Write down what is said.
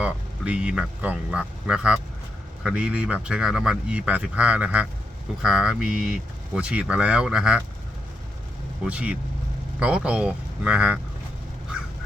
Remap กล่องหลักนะครับ คันนี้ remap ใช้งานน้ำมัน E85 นะฮะ ลูกค้ามีหัวฉีดมาแล้วนะฮะ หัวฉีด โตโตนะฮะ